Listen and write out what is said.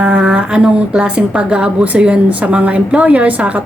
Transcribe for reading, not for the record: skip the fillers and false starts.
Anong klaseng pag-aabuso yun sa mga employer, sa